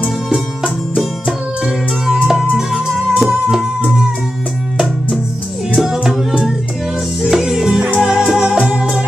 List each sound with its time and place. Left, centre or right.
0.9 s music: centre
5.8 s music: centre